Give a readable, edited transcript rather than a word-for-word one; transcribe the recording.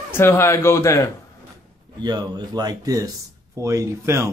Tell them how it go down. Yo, it's like this. 480 Film.